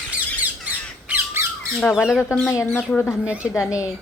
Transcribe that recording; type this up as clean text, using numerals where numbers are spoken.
गावाला जाताना यांना थोडं धान्याचे दाणे.